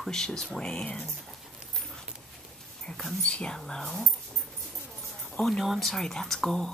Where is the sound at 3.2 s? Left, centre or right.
Centre.